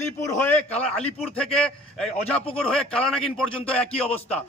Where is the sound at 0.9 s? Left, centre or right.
Centre.